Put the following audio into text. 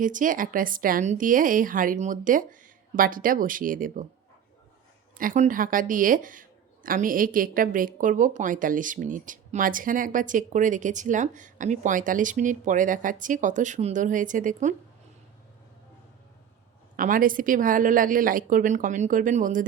রেখেছি একটা স্ট্যান্ড দিয়ে এই হাঁড়ির মধ্যে বাটিটা বসিয়ে দেব। এখন ঢাকা দিয়ে আমি এই কেকটা ব্রেক করব 45 মিনিট। মাঝখানে একবার চেক করে দেখেছিলাম, আমি 45 মিনিট পরে দেখাচ্ছি কত সুন্দর হয়েছে দেখুন। আমার রেসিপি ভালো লাগলে লাইক করবেন, কমেন্ট করবেন, বন্ধুদের।